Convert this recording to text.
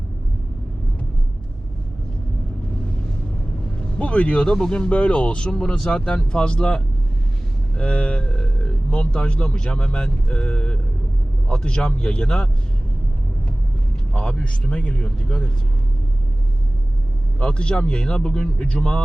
Bu videoda bugün böyle olsun. Bunu zaten fazla montajlamayacağım. Hemen atacağım yayına. Abi üstüme geliyorsun, dikkat et. Atacağım yayına. Bugün cuma.